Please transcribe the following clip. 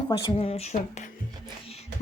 Хочемо, щоб.